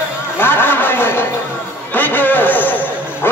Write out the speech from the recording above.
Mat number 7 PKS.